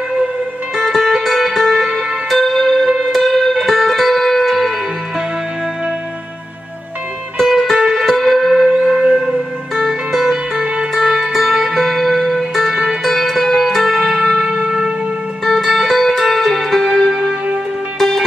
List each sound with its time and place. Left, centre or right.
0.7 s music: centre
7.3 s music: centre
14.5 s music: centre
15.4 s music: centre